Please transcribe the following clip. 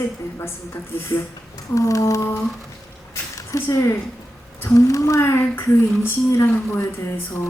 네, 말씀 부탁드릴게요. 사실 정말 그 임신이라는 거에 대해서.